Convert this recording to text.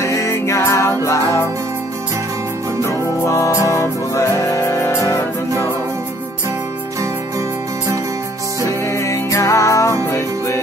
Sing out loud, but no one will ever know. Sing out lately.